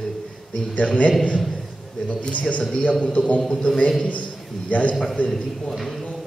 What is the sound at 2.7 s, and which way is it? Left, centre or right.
Speech, left.